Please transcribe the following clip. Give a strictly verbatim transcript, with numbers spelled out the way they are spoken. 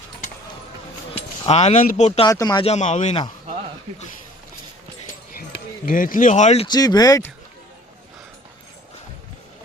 आनंद पोटात माझ्या मावेना. घेतली हॉल्टची भेट.